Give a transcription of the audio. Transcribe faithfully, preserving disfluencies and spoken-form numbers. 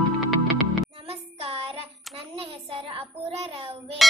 ನಮಸ್ಕಾರ, ನನ್ನ ಹೆಸರು ಅಪೂರ್ವ ರವ್ವೆ.